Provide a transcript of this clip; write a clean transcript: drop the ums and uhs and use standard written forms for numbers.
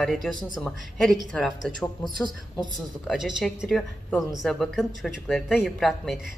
Ediyorsunuz ama her iki tarafta çok mutsuz, mutsuzluk acı çektiriyor. Yolunuza bakın, çocukları da yıpratmayın.